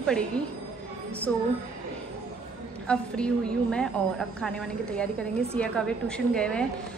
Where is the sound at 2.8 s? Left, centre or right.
Centre.